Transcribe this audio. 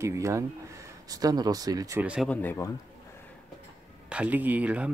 위한 수단으로서 일주일에 3번, 4번 달리기를.